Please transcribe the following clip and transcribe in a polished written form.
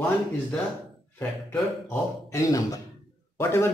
1 is the factor of any number. Whatever.